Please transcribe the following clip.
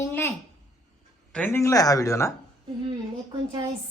आहे. ट्रेंडिंगला आहे हा व्हिडिओ ना? 39.